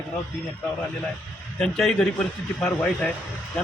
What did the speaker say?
एकरावर 3 एकरावर आलेला आहे. त्यांच्याही घरी परिस्थिती फार वाईट आहे.